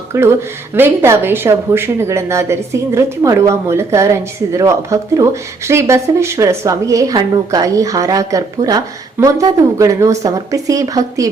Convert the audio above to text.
ಮಕ್ಕಳು ವಿವಿಧ ವೇಷಭೂಷಣಗಳನ್ನು ಧರಿಸಿ ನೃತ್ಯ ಮಾಡುವ ಮೂಲಕ ರಂಜಿಸಿದರು. ಭಕ್ತರು ಶ್ರೀ ಬಸವೇಶ್ವರ ಸ್ವಾಮಿಗೆ ಹಣ್ಣು, ಕಾಯಿ, ಹಾರ, ಕರ್ಪೂರ ಮುಂತಾದವುಗಳನ್ನು ಸಮರ್ಪಿಸಿ ಭಕ್ತಿ.